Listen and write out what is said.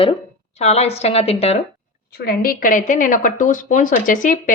చాలా ఇష్టంగా తింటారు. చూడండి, ఇక్కడైతే నేను ఒక 2 స్పూన్స్ వచ్చేసి.